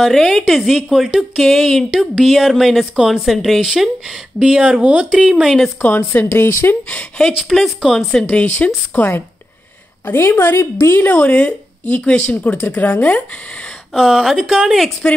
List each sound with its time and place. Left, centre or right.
0.0 s a woman's voice: centre
4.4 s speech: centre
5.4 s a woman's voice: centre
5.8 s speech: left
7.5 s a woman's voice: centre
8.3 s a woman's voice: left
11.0 s speech: left
11.3 s speech: left
13.9 s a woman's voice: centre